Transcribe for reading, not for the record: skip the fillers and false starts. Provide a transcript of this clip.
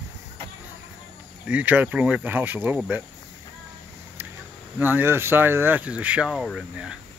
You try to put them away from the house a little bit. And on the other side of that, there's a shower in there.